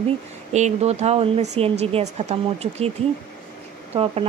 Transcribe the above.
भी एक दो था, उनमें CNG gas ख़त्म हो चुकी थी। तो अपना।